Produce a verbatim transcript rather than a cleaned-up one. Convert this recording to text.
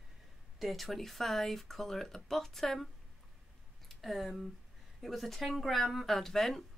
Day twenty-five, colour at the bottom. Um, it was a ten gram advent.